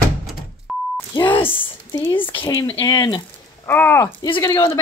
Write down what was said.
Yes, these came in. Oh, these are gonna go in the